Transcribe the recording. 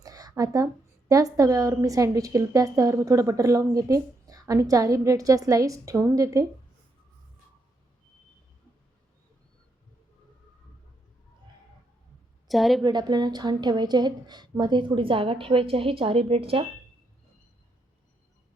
आता त्याच तव्यावर मी सँडविच केलं, त्याच तव्यावर मी थोडं बटर लावून घेते आणि चारही ब्रेडच्या स्लाईस ठेवून देते. चारही ब्रेड आपल्याला छान ठेवायचे आहेत, मध्ये थोडी जागा ठेवायची आहे चारही ब्रेडच्या.